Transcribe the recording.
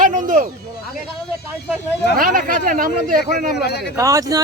নন্দ, না না, কাজ নাই, নামলাম তো, এখনই নামলাম। কাজ না।